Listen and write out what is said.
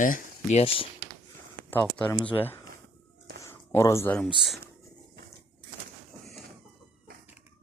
Ve diğer tavuklarımız ve horozlarımız.